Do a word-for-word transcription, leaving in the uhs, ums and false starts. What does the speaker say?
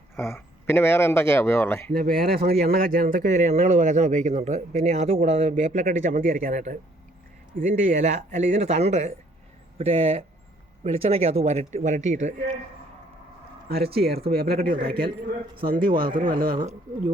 ആ, പിന്നെ വേറെ എന്തൊക്കെയാണ് ഉപയോഗമുള്ളത്? പിന്നെ വേറെ സംഗതി എണ്ണ, എന്തൊക്കെ ചില എണ്ണകൾ കാച്ചാൻ ഉപയോഗിക്കുന്നുണ്ട്. പിന്നെ അതുകൂടാതെ വേപ്പിലക്കട്ടി ചമ്മന്തി അരയ്ക്കാനായിട്ട് ഇതിൻ്റെ ഇല അല്ല ഇതിൻ്റെ തണ്ട് മറ്റേ വെളിച്ചെണ്ണയ്ക്കകത്ത് വരട്ടി വരട്ടിയിട്ട് അരച്ച് ചേർത്ത് വേപ്പിലക്കട്ടി ഉണ്ടാക്കിയാൽ സന്ധിവാതത്തിന് നല്ലതാണ്.